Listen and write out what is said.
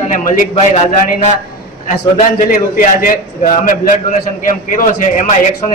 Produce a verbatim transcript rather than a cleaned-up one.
અને મલિકભાઈ રાજાણીના શ્રદ્ધાંજલિ રૂપે આજે અમે blood donation camp કર્યો છે. એમાં એકસો.